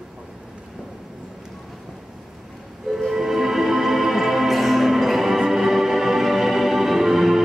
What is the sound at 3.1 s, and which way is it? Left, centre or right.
Music, centre.